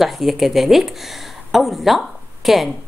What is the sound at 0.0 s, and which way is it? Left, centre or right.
Speech, centre.